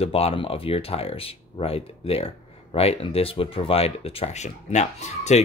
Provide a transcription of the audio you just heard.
The bottom of your tires right there, right? And this would provide the traction. Now, to